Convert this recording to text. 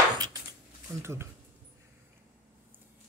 Come tudo.